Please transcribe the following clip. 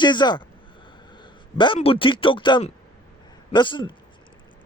Ceza. Ben bu TikTok'tan nasıl